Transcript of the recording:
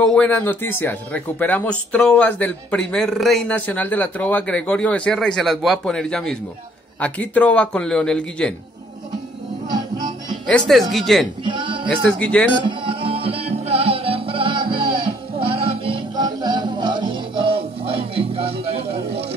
Buenas noticias, recuperamos trovas del primer rey nacional de la trova, Gregorio Becerra, y se las voy a poner ya mismo. Aquí trova con Leonel Guillén. Este es Guillén. Este es Guillén.